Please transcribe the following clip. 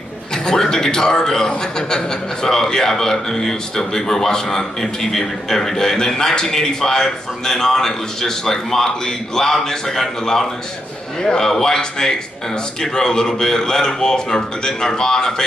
Where'd the guitar go? So, yeah, but I mean, he was still big. We were watching on MTV every day. And then 1985, from then on, it was just like Motley, Loudness. I got into Loudness. Yeah. Whitesnake, and Skid Row a little bit, Leatherwolf, and then Nirvana.